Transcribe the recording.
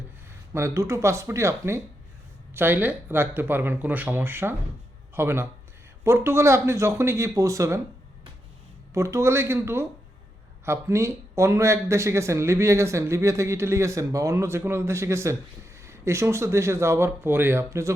মানে দুটো পাসপোর্টই আপনি চাইলে রাখতে পারবেন, কোনো সমস্যা হবে না। পর্তুগালে আপনি যখনই গিয়ে পৌঁছাবেন, পর্তুগালে কিন্তু আপনি অন্য এক দেশে গেছেন, লিবিয়া গেছেন, লিবিয়া থেকে ইটালি গেছেন বা অন্য যে কোনো দেশে গেছেন, এই সমস্ত দেশে যাওয়ার পরে আপনি যখন